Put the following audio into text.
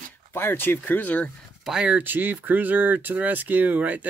Fire Chief Cruiser. Fire Chief Cruiser to the rescue right there.